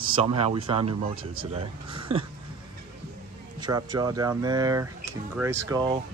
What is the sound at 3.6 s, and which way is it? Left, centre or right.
Speech, centre.